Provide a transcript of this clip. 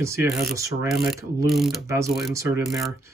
You can see it has a ceramic lumed bezel insert in there.